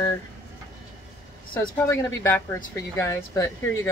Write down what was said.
So it's probably going to be backwards for you guys, but here you go.